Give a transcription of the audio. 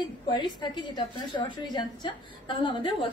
Queries থাকে যেটা আপনারা সরাসরি জানতে চান, তাহলে আমাদের।